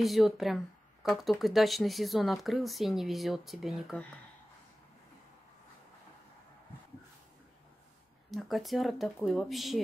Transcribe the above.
Везет прям. Как только дачный сезон открылся, и не везет тебе никак. А котяра такой вообще.